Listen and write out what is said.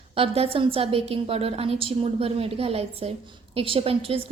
अर्धा चमचा baking powder आणि चिमूटभर मीठ घालायचं आहे. 125.